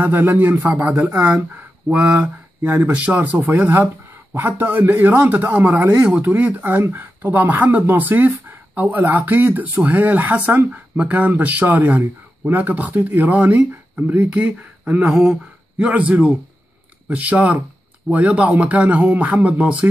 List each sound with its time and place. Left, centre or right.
0.0 s speech: right
1.1 s a man's voice: centre
15.0 s a man's voice: centre